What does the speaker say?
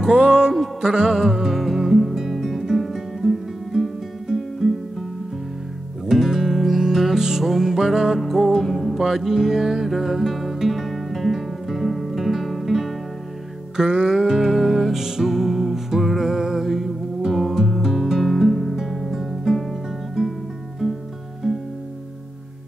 Encontrar una sombra compañera que sufra igual.